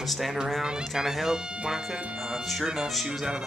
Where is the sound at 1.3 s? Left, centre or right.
Right.